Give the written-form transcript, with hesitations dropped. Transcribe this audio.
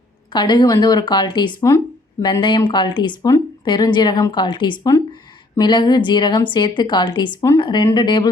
கடுகு வந்து ஒரு 1/4 டீஸ்பூன், வெந்தயம் 1/4 டீஸ்பூன், பெருஞ்சீரகம் 1/4 டீஸ்பூன், மிளகு ஜீரகம் சேர்த்து 1/4 டீஸ்பூன், 2 டேபிள்.